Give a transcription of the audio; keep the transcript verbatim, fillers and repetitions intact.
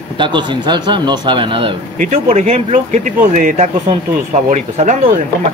Un taco sin salsa no sabe a nada, güey. Y tú, por ejemplo, ¿qué tipo de tacos son tus favoritos? Hablando en forma